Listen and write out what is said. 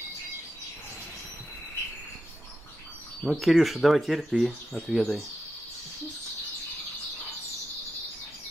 Ну, Кирюша, давай теперь ты отведай.